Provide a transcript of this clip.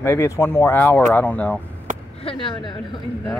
Maybe it's one more hour, I don't know. No, no, no.